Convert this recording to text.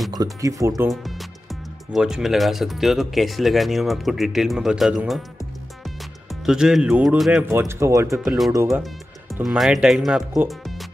खुद की photo watch में लगा सकते हो। तो कैसे लगानी हो मैं आपको डिटेल में बता दूंगा। तो जो ये लोड हो रहा है वॉच का वॉलपेपर लोड होगा। तो माई डायल में आपको।